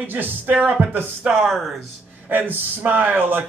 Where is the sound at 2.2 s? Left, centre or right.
Right.